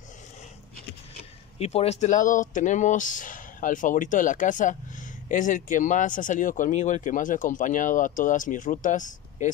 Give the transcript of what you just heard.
Y por este lado tenemos al favorito de la casa. Es el que más ha salido conmigo, el que más me ha acompañado a todas mis rutas.